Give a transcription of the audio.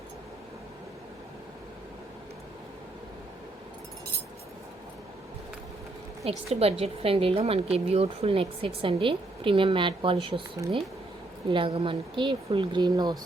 Next budget ఫ్రెండ్లీలో మనకి beautiful neck sets అండి. Premium matte polish వస్తుంది. ఇలాగ మనకి ఫుల్ గ్రీన్లో వస్తుంది.